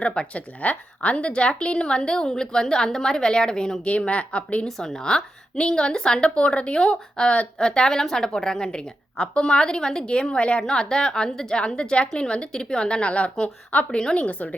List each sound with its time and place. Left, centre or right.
0.0 s a woman's voice: left
3.8 s a woman's voice: left
4.6 s a woman's voice: centre; by 14.5 s left